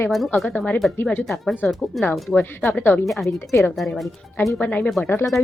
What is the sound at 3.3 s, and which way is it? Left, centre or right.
Speech, left.